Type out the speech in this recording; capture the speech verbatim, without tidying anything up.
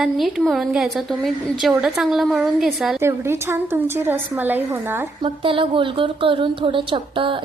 नीट मळून घ्यायचं. तुम्ही जेवढं चांगलं मळून घेसाल तेवढी छान तुमची रसमलाई होणार. मग त्याला गोल गोल करून थोडं चपटं.